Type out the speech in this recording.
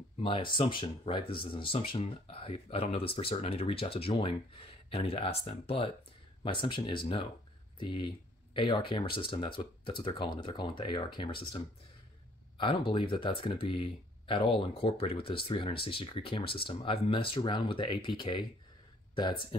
My assumption, right? This is an assumption. I don't know this for certain. I need to reach out to Joying and I need to ask them. But my assumption is no. The AR camera system, that's what they're calling it. They're calling it the AR camera system. I don't believe that that's going to be at all incorporated with this 360-degree camera system. I've messed around with the APK that's